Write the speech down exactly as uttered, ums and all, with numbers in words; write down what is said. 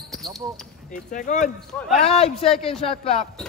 No po. eight seconds. five second shot clock.